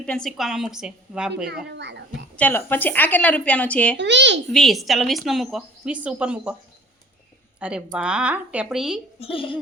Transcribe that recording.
રૂપિયાનો સિક્કો આમાં મૂકશે. વાહ ભાઈ વાહ. ચલો, પછી આ કેટલા રૂપિયાનો છે? 20. 20. ચાલો, 20નો મૂકો, 20 ઉપર મૂકો. અરે વાહ, ટેપડી.